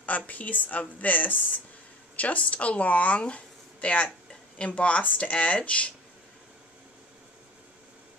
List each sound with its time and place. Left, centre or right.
0.3 s speech: left